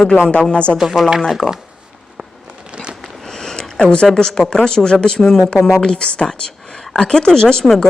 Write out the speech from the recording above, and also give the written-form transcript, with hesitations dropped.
Wyglądał na zadowolonego. Euzebiusz poprosił, żebyśmy mu pomogli wstać. A kiedy żeśmy go